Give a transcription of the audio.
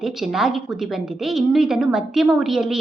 ಚೆನ್ನಾಗಿ ಕುದಿ ಬಂದಿದೆ. ಇನ್ನು ಇದನ್ನು ಮಧ್ಯಮ ಉರಿಯಲ್ಲಿ.